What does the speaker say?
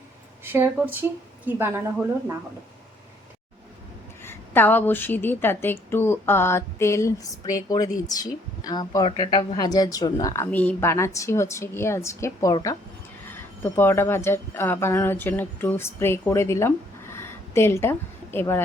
Share করছি কি বানানো হলো না হলো। তাওয়া বসিয়ে দিয়ে তাতে একটু তেল স্প্রে করে দিচ্ছি পরোটাটা ভাজার জন্য। আমি বানাচ্ছি হচ্ছে গিয়ে আজকে পরোটা। তো পরোটা বানানোর জন্য একটু স্প্রে করে দিলাম তেলটা। এবার।